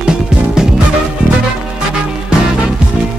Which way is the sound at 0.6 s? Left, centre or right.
Centre.